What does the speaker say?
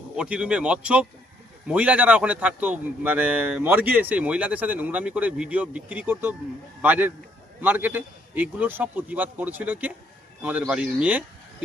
ওটি রুমে মৎস্য মহিলা যারা ওখানে থাকতো মানে মর্গে, সেই মহিলাদের সাথে নোংরামি করে ভিডিও বিক্রি করতো বাইরের মার্কেটে। এগুলোর সব প্রতিবাদ করেছিল কে? আমাদের বাড়ির মেয়ে।